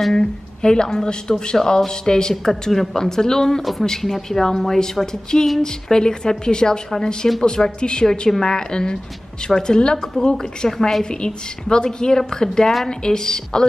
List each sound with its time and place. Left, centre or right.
0.1 s a woman's voice: centre
10.7 s speech: centre
11.1 s a woman's voice: centre